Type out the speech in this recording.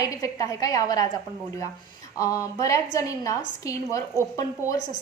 Side effect आहे का, यावर आज आपण बोलूया. बऱ्याच जणींना स्किनवर ओपन पोर्स.